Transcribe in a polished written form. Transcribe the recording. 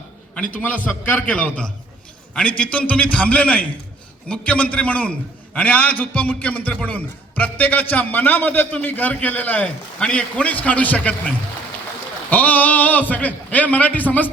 आणि तुम्हाला सत्कार केला होता आणि तिथून तुम्ही थांबले नाही मुख्यमंत्री म्हणून आणि आज उपमुख्यमंत्री म्हणून प्रत्येकाच्या मनामध्ये तुम्ही घर केलेलं आहे आणि हे कोणीच काढू शकत नाही. हो, सगळे हे मराठी समजतं.